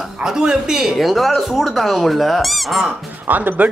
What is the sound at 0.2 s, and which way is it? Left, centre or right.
Speech, centre.